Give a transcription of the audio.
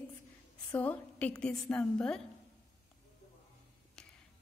So tick this number.